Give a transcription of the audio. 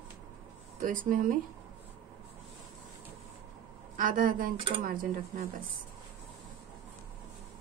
तो इसमें हमें आधा आधा इंच का मार्जिन रखना है बस।